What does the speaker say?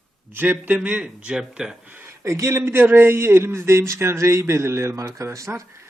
Cepte mi? Cepte. Gelin bir de R'yi elimizdeymişken R'yi belirleyelim arkadaşlar.